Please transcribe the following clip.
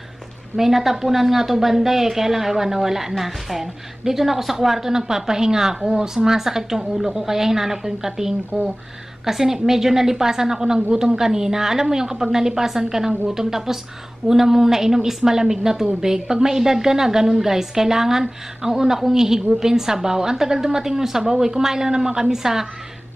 May natapunan nga to banda eh, kaya lang ewan, nawala na. Kaya dito na ako sa kwarto, nagpapahinga ako. Sumasakit yung ulo ko, kaya hinanap ko yung kating ko. Kasi medyo nalipasan ako ng gutom kanina. Alam mo yung kapag nalipasan ka ng gutom, tapos una mong nainom is malamig na tubig. Pag may edad ka na, ganun guys. Kailangan ang una kong ihigupin sabaw. Ang tagal dumating ng sabaw eh. Kumain lang naman kami sa